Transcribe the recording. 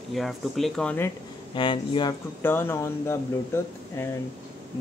You have to click on it and you have to turn on the Bluetooth and